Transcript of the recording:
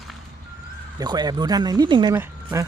เดี๋ยวขอแอบดูด้านในนิดนึงได้ไหมนะ